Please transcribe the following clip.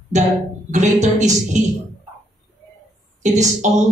That greater is He. It is all.